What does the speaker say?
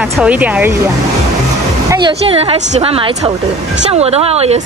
丑一点而已啊。哎，有些人还喜欢买丑的，像我的话，我有。